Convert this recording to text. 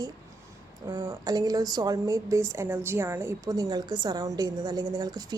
അല്ലെങ്കിൽ ഒരു soulmate based എനർജിയാണ് ഇപ്പോൾ നിങ്ങൾക്ക് സറൗണ്ട് ചെയ്യുന്നത്, അല്ലെങ്കിൽ നിങ്ങൾക്ക് ഫീൽ.